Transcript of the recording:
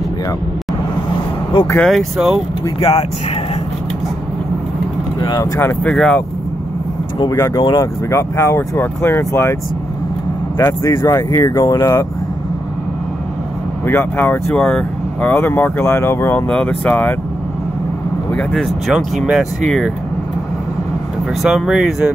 Yeah. Okay, so we got, I'm trying to figure out what we got going on because we got power to our clearance lights. That's these right here going up. We got power to our other marker light over on the other side. We got this junky mess here. And for some reason,